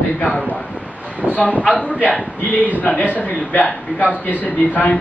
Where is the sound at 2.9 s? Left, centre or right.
Left.